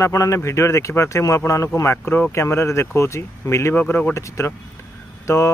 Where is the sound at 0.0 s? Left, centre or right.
Left.